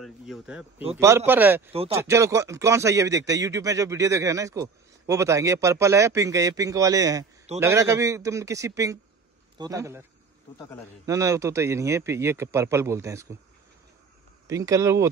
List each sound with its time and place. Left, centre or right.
0.0 s speech: centre
1.7 s speech: right
2.0 s speech: centre
11.1 s speech: centre
14.5 s speech: centre